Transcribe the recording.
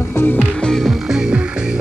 (no speech)